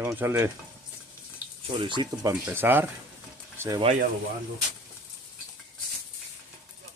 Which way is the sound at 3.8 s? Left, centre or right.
Right.